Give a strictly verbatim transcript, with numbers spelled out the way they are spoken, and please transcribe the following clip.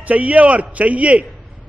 चाहिए और चाहिए।